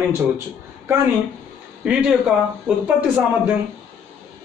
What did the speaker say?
గమనించవచ్చు. కానీ వీటి యొక్క ఉత్పత్తి సామర్థ్యం.